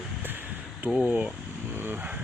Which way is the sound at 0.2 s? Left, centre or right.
Right.